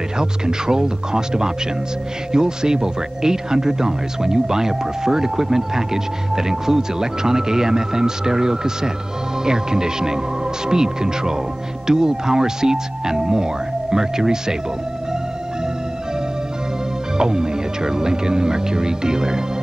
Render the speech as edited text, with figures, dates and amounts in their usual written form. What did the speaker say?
It helps control the cost of options. You'll save over $800 when you buy a preferred equipment package that includes electronic AM/FM stereo cassette, air conditioning, speed control, dual power seats, and more. Mercury Sable. Only at your Lincoln Mercury dealer.